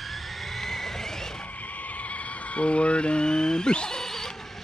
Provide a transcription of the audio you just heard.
Forward and boost.